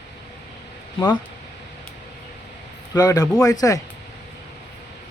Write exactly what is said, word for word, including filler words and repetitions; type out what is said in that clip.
मग तुला ढबू व्हायचं आहे?